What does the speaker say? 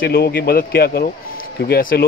लोगों की मदद किया करो, क्योंकि ऐसे लोग।